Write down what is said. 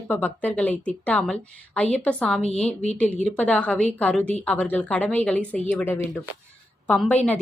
பக்தர்களை திட்டாமல் ஐயப்ப சாமியே வீட்டில் இருப்பதாகவே கருதி அவர்கள் கடமைகளை செய்ய விட வேண்டும். பம்பை நதி.